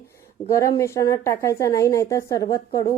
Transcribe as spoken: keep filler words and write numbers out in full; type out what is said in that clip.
गरम मिश्रणात टाकायचा नाही, नाहीतर सरबत कडू.